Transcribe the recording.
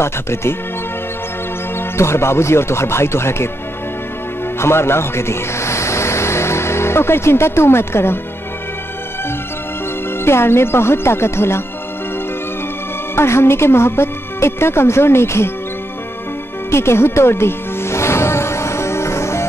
बात है प्रीति, तोहर बाबूजी और तोहर भाई तोहरा के हमार ना होके दिए। ओकर चिंता तू मत करो, प्यार में बहुत ताकत होला और हमने के मोहब्बत इतना कमजोर नहीं खे कि केहू तोड़ दी।